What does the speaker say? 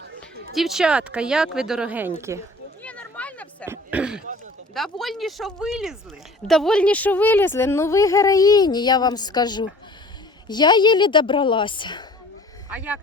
Дівчатка, як ви, дорогенькі? Ні, нормально все. Довольні, що вилізли. Довольні, що вилізли, ну ви героїні, я вам скажу. Я еле добралася. А як?